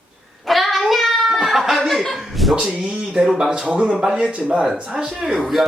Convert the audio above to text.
그럼 안녕! 아니, 역시 이대로 많이 적응은 빨리 했지만 사실 우리.